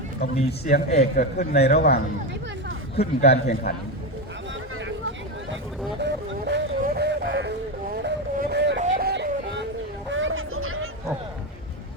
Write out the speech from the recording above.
ก็มีเสียงเอกเกิดขึ้นในระหว่าง ขึ้นการแข่งขัน โอ้